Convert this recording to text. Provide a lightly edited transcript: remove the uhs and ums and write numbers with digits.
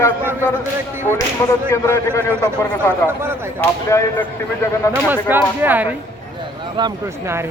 असतील तर पोलीस मदत केंद्र या ठिकाणी संपर्क साधा. आपल्या आई लक्ष्मी जगन्नाथ नमस्कार, जय हरी, रामकृष्ण हरी.